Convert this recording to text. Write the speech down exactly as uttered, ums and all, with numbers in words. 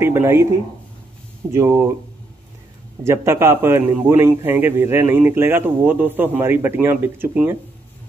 बनाई थी जो जब तक आप नींबू नहीं खाएंगे वीर्य नहीं निकलेगा, तो वो दोस्तों हमारी बटियां बिक चुकी हैं।